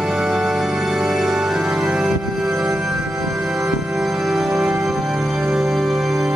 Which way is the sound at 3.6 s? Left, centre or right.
Centre.